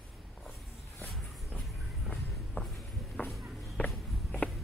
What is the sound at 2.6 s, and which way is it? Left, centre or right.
Walk, left.